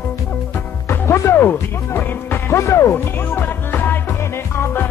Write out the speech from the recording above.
Come now. Come now.